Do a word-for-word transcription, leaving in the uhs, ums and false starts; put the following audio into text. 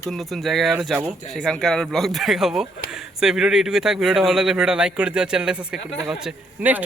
নতুন নতুন জায়গায় আরও যাবো, সেখানকার আরও ব্লগ দেখাবো। সো এই ভিডিওটা এটুকুই থাক। ভিডিওটা ভালো লাগলে ভিডিওটা লাইক করে দিও, চ্যানেলটা সাবস্ক্রাইব করে। দেখা হচ্ছে নেক্সট।